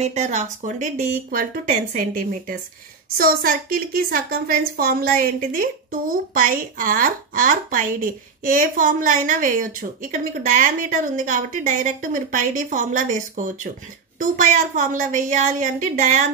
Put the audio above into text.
రాసుకోండి, d equal to 10 centimeters. So సర్కిల్కి circumference formula ఏంటిది? 2 pi r r pi d. A formula అయినా వేయొచ్చు. ఇక్కడ మీకు డయామీటర్ ఉంది కాబట్టి డైరెక్ట్ మీరు పై డి ఫార్ములా వేసుకోవచ్చు. 2 pi are formula వేయాలి అంటే.